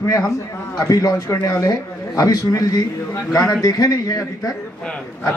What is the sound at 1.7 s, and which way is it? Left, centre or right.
A man's voice, left.